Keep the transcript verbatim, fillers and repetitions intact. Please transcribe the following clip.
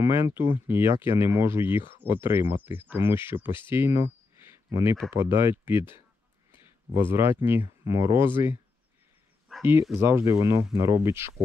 Моменту ніяк я не можу їх отримати, тому що постійно вони попадають під возвратні морози і завжди воно наробить шкоду.